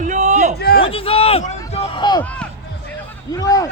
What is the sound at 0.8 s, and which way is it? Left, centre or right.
A man's voice, left.